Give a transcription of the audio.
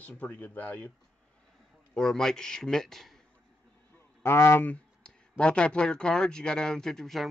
Some pretty good value. Or Mike Schmidt. Multiplayer cards, you got to own 50% or